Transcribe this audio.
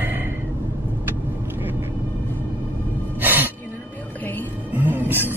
You're gonna be okay.